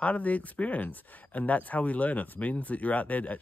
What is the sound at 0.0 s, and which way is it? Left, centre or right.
Speech, left.